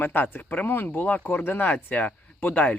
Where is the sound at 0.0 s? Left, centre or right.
Left.